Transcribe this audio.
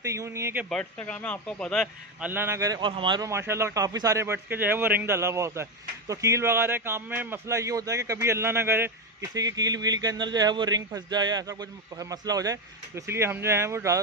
यूँ नहीं है कि बर्ड्स का काम है, आपको पता है, अल्लाह ना करे। और हमारे पास माशाल्लाह काफ़ी सारे बर्ड्स के जो है वो रिंग डाला हुआ होता है, तो कील वगैरह काम में मसला ये होता है कि कभी अल्लाह ना करे किसी के कील वील के अंदर जो है वो रिंग फंस जाए या ऐसा कुछ मसला हो जाए, तो इसलिए हम जो है वो ज़्यादा।